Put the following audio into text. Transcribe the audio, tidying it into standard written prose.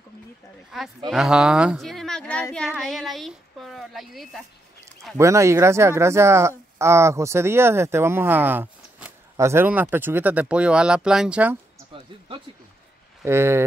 Así es. Ajá. Muchísimas gracias a él ahí por la ayudita. Bueno, y gracias a José Díaz, vamos a hacer unas pechuguitas de pollo a la plancha.